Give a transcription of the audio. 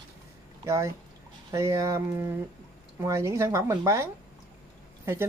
Rồi thì ngoài những sản phẩm mình bán thì trên.